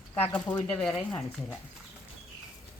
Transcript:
കാക്കപ്പൂവിന്റെ വേറെയും കാണിച്ചു തരാം.